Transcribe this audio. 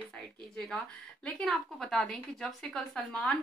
Decide कीजिएगा। लेकिन आपको बता दें कि जब से कल सलमान